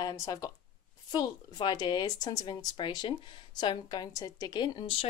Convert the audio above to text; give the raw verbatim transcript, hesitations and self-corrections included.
Um, so I've got full of ideas, tons of inspiration. So I'm going to dig in and show